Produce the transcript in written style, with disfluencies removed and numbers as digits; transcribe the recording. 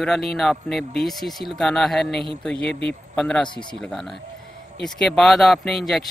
ड्यूरालिन आपने 20 सीसी लगाना है, नहीं तो ये भी 15 सीसी लगाना है। इसके बाद आपने इंजेक्शन।